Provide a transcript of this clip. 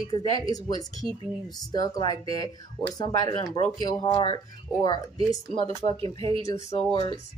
Because that is what's keeping you stuck like that. Or somebody done broke your heart, or this motherfucking Page of Swords.